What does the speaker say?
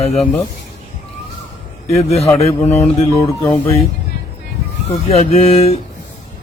جاندا۔ ایہہ دیہاڑے بناؤن دی لوڑ کیوں پئی؟ کیونکہ اج